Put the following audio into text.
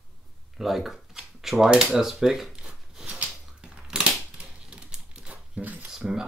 Like twice as big.